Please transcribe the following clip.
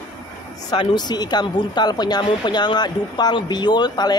Sanusi ikan buntal, penyamun, penyangak, dupang, biol,